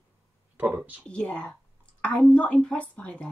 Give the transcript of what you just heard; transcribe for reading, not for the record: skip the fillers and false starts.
Products. Yeah, I'm not impressed by them.